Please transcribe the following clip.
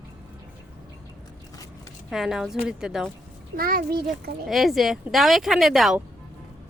হ্যাঁ নাও, ঝুড়িতে দাও। মা ভিডিও করে। এই যে দাও, এখানে দাও।